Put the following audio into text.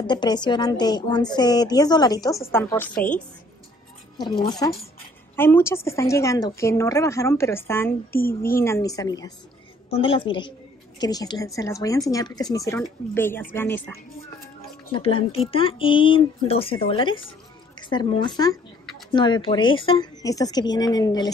De precio eran de 11, 10 dolaritos, están por 6. Hermosas. Hay muchas que están llegando, que no rebajaron, pero están divinas, mis amigas. ¿Dónde las miré? Que dije, se las voy a enseñar porque se me hicieron bellas. Vean esa. La plantita en 12 dólares. Que está hermosa. 9 por esa. Estas que vienen en el